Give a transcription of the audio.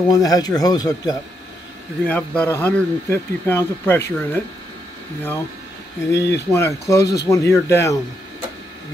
The one that has your hose hooked up. You're going to have about 150 pounds of pressure in it, and then you just want to close this one here down.